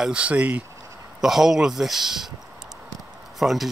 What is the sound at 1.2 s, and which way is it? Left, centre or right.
Speech, centre.